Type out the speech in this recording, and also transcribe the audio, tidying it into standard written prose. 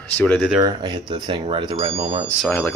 See what I did there? I hit the thing right at the right moment, so I had like